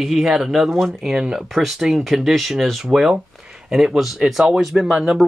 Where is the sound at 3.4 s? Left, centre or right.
Centre.